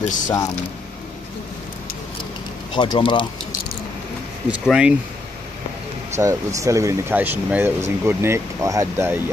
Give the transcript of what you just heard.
This hydrometer was green, so it was a fairly good indication to me that it was in good nick. I had a